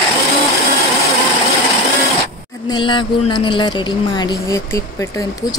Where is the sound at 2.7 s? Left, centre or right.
Centre.